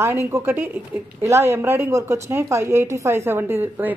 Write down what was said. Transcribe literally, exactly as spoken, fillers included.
And ఇంకొకటి ఇలా embroidering work వచ్చినాయి five eighty five seventy rate.